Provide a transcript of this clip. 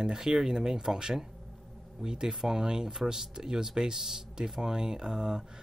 And here in the main function, we define first use base define.